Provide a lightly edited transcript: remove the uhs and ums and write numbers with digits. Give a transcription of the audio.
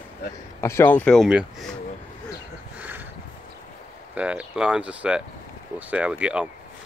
I shan't film you. There, lines are set. We'll see how we get on.